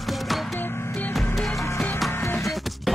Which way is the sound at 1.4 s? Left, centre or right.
Centre.